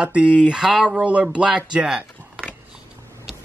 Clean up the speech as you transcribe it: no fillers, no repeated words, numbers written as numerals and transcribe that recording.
The High Roller Blackjack.